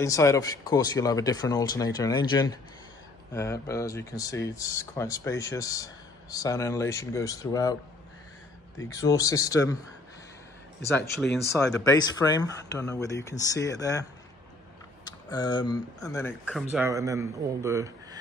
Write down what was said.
Inside, of course, you'll have a different alternator and engine, but as you can see, it's quite spacious. Sound insulation goes throughout. The exhaust system is actually inside the base frame. Don't know whether you can see it there. And then it comes out, and then all the